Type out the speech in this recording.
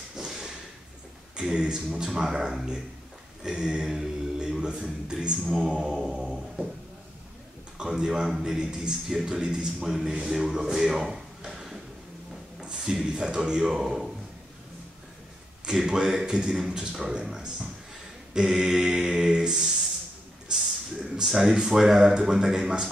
Que es mucho más grande. El eurocentrismo conlleva un cierto elitismo en el europeo civilizatorio que tiene muchos problemas. Salir fuera, darte cuenta que hay más